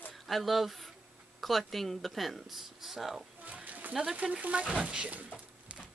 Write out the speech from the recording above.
I love collecting the pins. So, another pin for my collection.